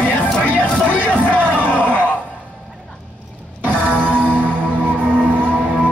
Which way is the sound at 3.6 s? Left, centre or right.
Right.